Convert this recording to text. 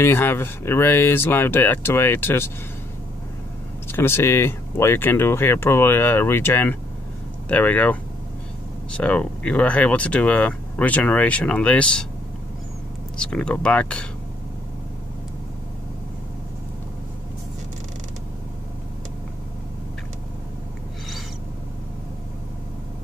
You have erase, live data activated. It's gonna see what you can do here, probably a regen. There we go. So you are able to do a regeneration on this. It's gonna go back.